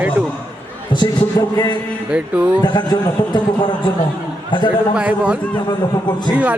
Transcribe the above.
বেটু। তো সেই ফুটবলকে বেটু। দেখার জন্য, প্রত্যক্ষ করার জন্য হাজারো বেটুর পায়ে বল। মানুষের উপস্থিতি আমরা লক্ষ্য করছি।